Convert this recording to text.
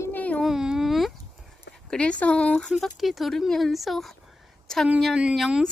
이네요. 그래서 한 바퀴 돌으면서 작년